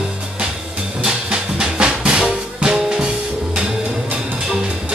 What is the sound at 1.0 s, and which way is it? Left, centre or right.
Music, centre.